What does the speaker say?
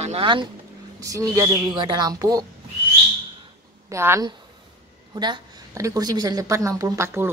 Kanan, di sini dia juga ada lampu. Dan udah, tadi kursi bisa dilipat 60-40.